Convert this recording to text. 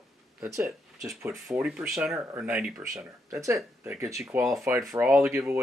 That's it. Just put 40 percenter or 90 percenter. That's it. That gets you qualified for all the giveaways.